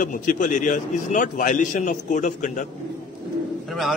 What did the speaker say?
Municipal areas is not violation of code of conduct?